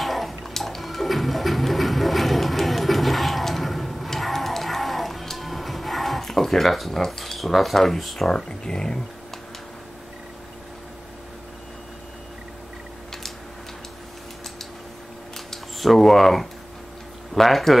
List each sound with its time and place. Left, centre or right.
0.0 s a sound: centre
7.1 s speech: centre
8.5 s speech: centre
15.3 s camera: centre
17.3 s a man's voice: centre